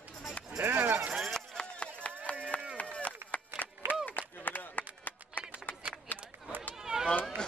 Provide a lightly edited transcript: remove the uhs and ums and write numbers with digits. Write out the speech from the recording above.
Yeah. Give it up. Leonard, should we say who we are? Huh?